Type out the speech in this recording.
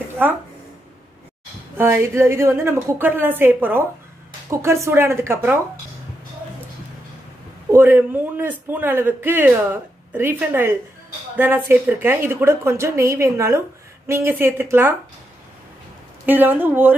இதில் இது வந்து நம்ம குக்கரில் தான் செய்ய போகிறோம். குக்கர் சூடானதுக்கப்புறம் ஒரு 3 ஸ்பூன் அளவுக்கு ரீஃபைண்ட் ஆயில் தான் நான் சேர்த்துருக்கேன். இது கூட கொஞ்சம் நெய் வேணுனாலும் நீங்கள் சேர்த்துக்கலாம். இதில் வந்து ஒரு